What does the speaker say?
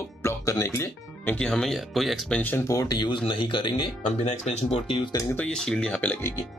Block करने के लिए, क्योंकि हमें कोई expansion port use नहीं करेंगे, हम बिना एक्सपेंशन पोर्ट के यूज करेंगे तो ये शील्ड यहाँ पे लगेगी।